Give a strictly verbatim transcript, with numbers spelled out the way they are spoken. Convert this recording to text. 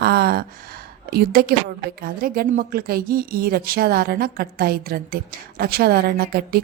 ಯುದ್ಧಕ್ಕೆ ಹೊರಡಬೇಕಾದ್ರೆ ಗಂಡು ಮಕ್ಳ ಕೈಗೆ ಈ ರಕ್ಷಾದಾರನ ಕಟ್ತಾ ಇದ್ರಂತೆ. ರಕ್ಷಾದಾರನ ಕಟ್ಟಿ.